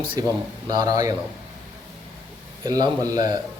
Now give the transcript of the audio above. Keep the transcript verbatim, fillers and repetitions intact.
சிவம் நாராயணம். எல்லாம் வல்ல.